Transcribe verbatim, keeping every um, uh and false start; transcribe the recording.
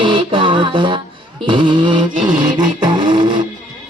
కాదా ఈ జీవితం?